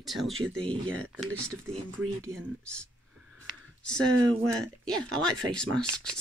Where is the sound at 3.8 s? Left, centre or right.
Centre.